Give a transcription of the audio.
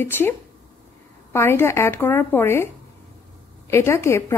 দিচ্ছি। পানিটা অ্যাড করার পরে এটাকে